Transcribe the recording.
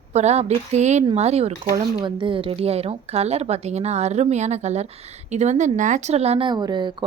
சூப்பராக அப்படியே தேன் மாதிரி ஒரு குழம்பு வந்து ரெடி ஆயிரும். கலர் பார்த்திங்கன்னா அருமையான கலர். இது வந்து நேச்சுரலான ஒரு.